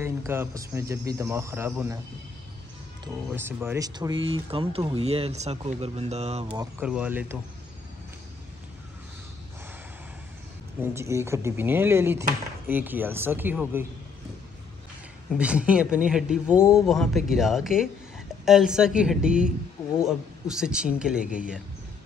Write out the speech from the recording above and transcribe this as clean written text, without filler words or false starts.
इनका आपस में जब भी दिमाग ख़राब होना है। तो वैसे बारिश थोड़ी कम तो हुई है, एल्सा को अगर बंदा वॉक करवा ले तो। जी एक हड्डी बिनी ने ले ली थी, एक ही एल्सा की हो गई। बिनी अपनी हड्डी वो वहाँ पे गिरा के एल्सा की हड्डी वो अब उससे छीन के ले गई है।